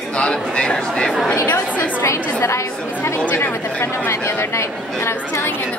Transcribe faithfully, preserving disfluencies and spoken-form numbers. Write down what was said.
Not a dangerous neighborhood. And you know what's so strange is that I was having dinner with a friend of mine the other night, and I was telling him